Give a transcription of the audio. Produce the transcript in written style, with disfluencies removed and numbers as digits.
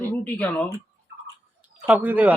রুটি কেন? সব কিছুতেই ভালো।